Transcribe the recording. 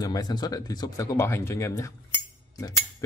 Nhà máy sản xuất thì shop sẽ có bảo hành cho anh em nhé. Đây.